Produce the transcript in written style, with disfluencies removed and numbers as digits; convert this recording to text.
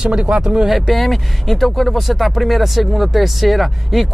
Acima de 4.000 RPM. Então quando você está primeira, segunda, terceira e